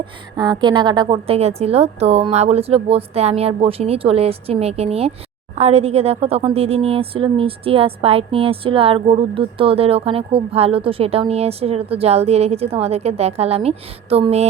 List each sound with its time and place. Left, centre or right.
0.0 s a woman's voice: centre